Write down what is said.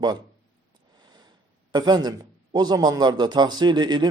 Efendim, o zamanlarda tahsil-i ilim.